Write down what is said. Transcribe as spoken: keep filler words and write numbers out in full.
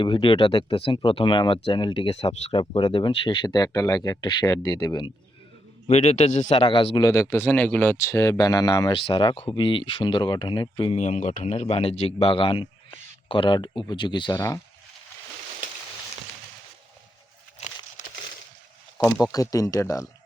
ভিডিওটা দেখতেছেন, প্রথমে আমার চ্যানেলটিকে সাবস্ক্রাইব করে দেবেন, সেই সাথে একটা লাইক একটা শেয়ার দিয়ে দেবেন। ভিডিওতে যে চারা গাছগুলো দেখতেছেন এগুলো হচ্ছে ব্যানানা আমের চারা, খুবই সুন্দর গঠনের, প্রিমিয়াম গঠনের, বাণিজ্যিক বাগান করার উপযোগী চারা। কমপক্ষে তিনটে ডাল।